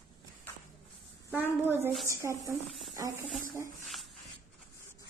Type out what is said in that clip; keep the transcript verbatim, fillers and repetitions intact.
Ben burada çıkarttım arkadaşlar.